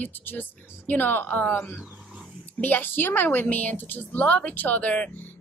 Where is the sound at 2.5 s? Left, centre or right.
Left.